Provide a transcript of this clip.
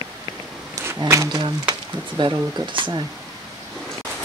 And that's about all I've got to say.